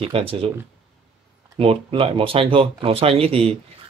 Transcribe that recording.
Chỉ cần sử dụng một loại màu xanh thôi. Màu xanh ấy thì.